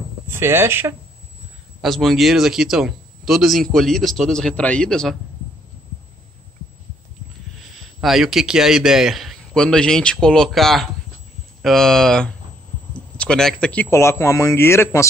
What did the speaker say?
Fecha. As mangueiras aqui estão todas encolhidas, todas retraídas, ó. Aí o que que é a ideia? Quando a gente colocar, desconecta aqui, coloca uma mangueira com as